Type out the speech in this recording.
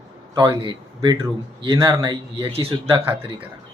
Toilet, bedroom येणार नाही याची सुद्धा खात्री करा.